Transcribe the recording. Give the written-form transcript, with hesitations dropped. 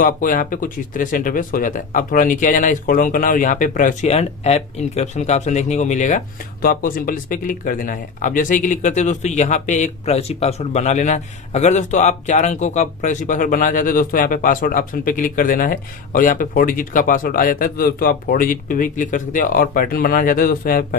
तो आपको यहाँ पे कुछ इस तरह से इंटरफेस हो जाता है। आप थोड़ा नीचे आ जाना, स्क्रॉल डाउन करना और यहाँ पे privacy and app encryption का ऑप्शन देखने को मिलेगा, तो आपको सिंपल इस पर क्लिक कर देना है। आप जैसे ही क्लिक करते हो दोस्तों यहाँ पे एक प्राइवेसी पासवर्ड बना लेना है। अगर दोस्तों आप 4 अंकों का प्राइवेसी पासवर्ड बनाना चाहते हो दोस्तों यहाँ पे पासवर्ड ऑप्शन पे क्लिक कर देना है और यहाँ पे 4 डिजिट का पासवर्ड आ जाता है, तो दोस्तों आप 4 डिजिट पे भी क्लिक कर सकते हो। और पैटर्न बनाना चाहते हो दोस्तों यहाँ पे।